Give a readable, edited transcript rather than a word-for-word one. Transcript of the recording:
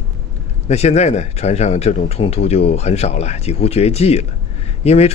那现在呢，船上这种冲突就很少了，几乎绝迹了，因为。